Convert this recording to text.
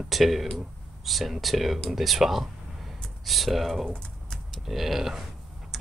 To send to this file. So yeah.